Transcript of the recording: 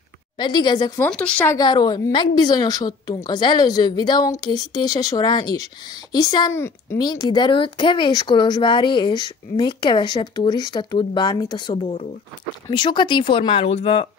Pedig ezek fontosságáról megbizonyosodtunk az előző videónk készítése során is, hiszen, mint kiderült, kevés kolozsvári és még kevesebb turista tud bármit a szoborról. Mi sokat informálódva.